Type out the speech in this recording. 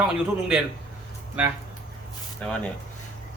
ช่อง YouTube ลุงเด่น นะ แต่ว่าเนี่ย